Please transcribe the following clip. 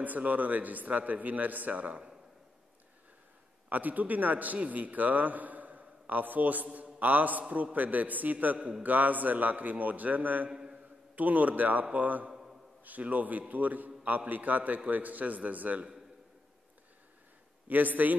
Violențelor înregistrate vineri seara. Atitudinea civică a fost aspru pedepsită cu gaze lacrimogene, tunuri de apă și lovituri aplicate cu exces de zel. Este